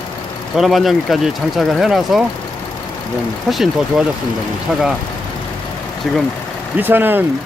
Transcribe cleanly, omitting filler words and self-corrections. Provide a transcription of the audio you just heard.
전압 안정기까지 장착을 해놔서 지금 훨씬 더 좋아졌습니다. 지금 차가 지금 이 차는.